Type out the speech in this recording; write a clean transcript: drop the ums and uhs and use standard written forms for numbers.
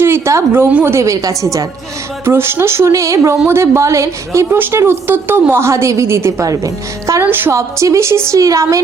ব্রহ্মদেবের কাছে যান। প্রশ্ন শুনে ব্রহ্মদেব বলেন, এই প্রশ্নের উত্তর তো মহাদেবই দিতে পারবেন, কারণ সবচেয়ে বেশি শ্রীরামের